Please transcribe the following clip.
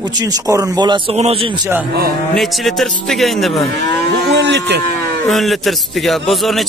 Uchinchi qorin bolasi g'unojincha. Necha litr sutiga endi bu? Bu 10 litr. 10 litr sutiga. Bozor necha?